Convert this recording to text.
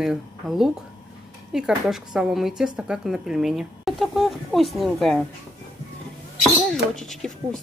Лук и картошка, солома и тесто, как на пельмени. Вот такое вкусненькое. Пирожочечки вкусненькие.